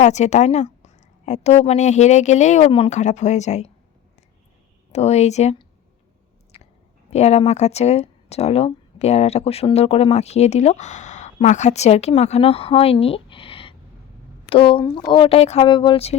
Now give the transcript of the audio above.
আছে, তাই না? এত মানে হেরে গেলেই ওর মন খারাপ হয়ে যায়। তো এই যে পেয়ারা মাখাচ্ছে, চলো পেয়ারাটা খুব সুন্দর করে মাখিয়ে দিল, মাখাচ্ছে আর কি, মাখানো হয়নি। তো ও ওটাই খাবে বলছিল।